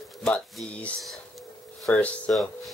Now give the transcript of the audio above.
Bought these first, so.